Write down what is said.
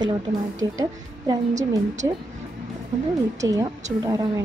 ിലോട്ട് മാറ്റിയിട്ട് ഒരു 5 മിനിറ്റ് ഒന്ന് വെയിറ്റ് ചെയ്യുക ചൂടാറാൻ വേണ്ടി.